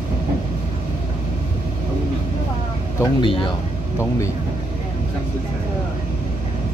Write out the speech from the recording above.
东里。东里哦，东里。上次才。